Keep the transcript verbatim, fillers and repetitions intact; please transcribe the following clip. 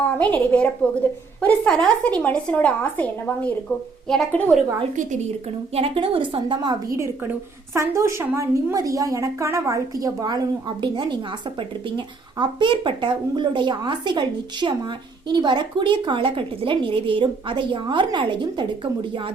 நிறைவேற போகுது. ஒரு சராசரி மனுஷனோட ஆசை என்னவாங்க இருக்கும்? எனக்குன்னு ஒரு வாழ்க்கை துணை இருக்கணும், எனக்குன்னு ஒரு சொந்தமா வீடு இருக்கணும், சந்தோஷமா நிம்மதியா எனக்கான வாழ்க்கையை வாழணும் அப்படின்னு தான் நீங்க ஆசைப்பட்டிருப்பீங்க. அப்பேற்பட்ட உங்களுடைய ஆசைகள் நிச்சயமா இனி வரக்கூடிய காலகட்டத்துல நிறைவேறும். அதை யாருனாலையும் தடுக்க முடியாது.